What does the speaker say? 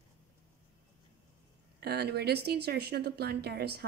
And where does the insertion of the plantaris